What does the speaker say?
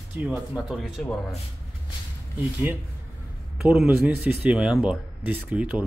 2000 vatt motorgacha bor mana. И keyin тормозный sistema ham bor. Дисковый.